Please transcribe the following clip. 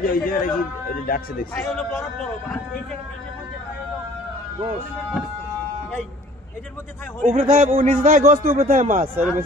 ওই জায়গাটা কি ডাকছে দেখছি। উপরে থাকে, নিচে থাকে গোস্ত, উপরে থাকে মাছ।